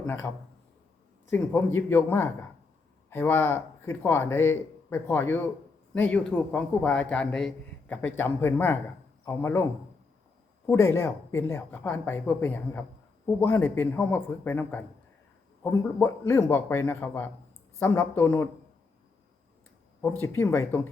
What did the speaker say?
นะครับ ซึ่งผมหยิบยกมากอะ ให้ว่าคือพ่ออันใดไปพ่ออยู่ใน YouTube ของครูบาอาจารย์ใดก็ไปจำเพิ่นมากอะเอามาลง ผู้ใดแล้วเป็นแล้วก็ผ่านไปเพื่อเป็นหยังครับ ผู้บ่ทันได้เป็นเฮามาฝึกไปนำกัน ผมบ่ลืมบอกไปนะครับว่าสำหรับตัวโน้ต ผมสิพิมพ์ไว้ตรง